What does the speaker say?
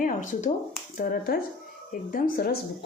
અળસું તો તરત જ એકદમ સરસ.